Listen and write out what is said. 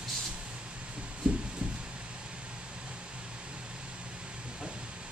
Okay.